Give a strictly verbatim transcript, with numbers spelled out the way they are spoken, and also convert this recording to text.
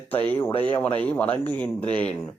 உடையவனை வணங்குகின்றேன்.